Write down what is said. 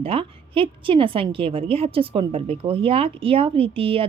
ಹೆಚ್ಚಿನ ಸಂಖ್ಯೆಯವರೆಗೆ ಹಚ್ಚಿಸ್ಕೊಂಡು ಬರಬೇಕು. ಯಾವ ರೀತಿ?